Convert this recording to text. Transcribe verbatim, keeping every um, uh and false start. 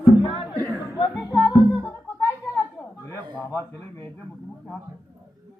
বলতেছো বলছো তুমি কোথায় চলেছো? ওরে বাবা, ছেলে মেয়েদের মুখে মুখে হাসে।